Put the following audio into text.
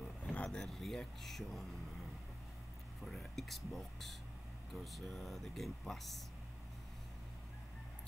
Another reaction for Xbox, because the Game Pass.